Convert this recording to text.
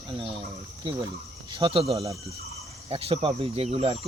মানে কী বলি শতদল আর কি, 100 পাপড়ি যেগুলো আর কি।